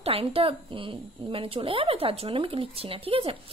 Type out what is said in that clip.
টাইমটা মানে চলে যাবে, তার জন্য আমি লিখছি না, ঠিক আছে?